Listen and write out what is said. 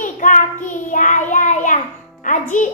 काकी या या या, आजी.